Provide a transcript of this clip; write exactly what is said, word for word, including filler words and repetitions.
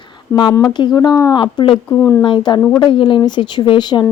మా అమ్మకి కూడా అప్పులు ఎక్కువ ఉన్నాయి, తను కూడా ఇవ్వలేని సిచ్యువేషన్.